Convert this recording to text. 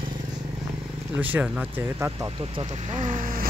Lúc xưa nó chỉ ta tỏ tốt cho.